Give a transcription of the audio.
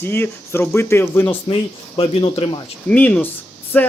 Зробити виносний бобінотримач. Мінус. Це